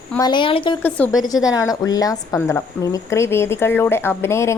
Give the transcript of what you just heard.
മലയാളികൾക്ക് സുപരിചിതനാണ് ഉല്ലാസ് പന്തളം. മിമിക്രി വേദികളിലൂടെ അഭിനയ.